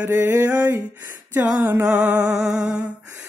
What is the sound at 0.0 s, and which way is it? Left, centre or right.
Music, right.